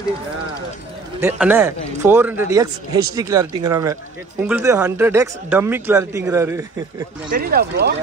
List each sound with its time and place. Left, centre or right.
1.2 s speech: centre
7.3 s speech: right